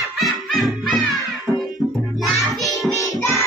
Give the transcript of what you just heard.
Laughing with the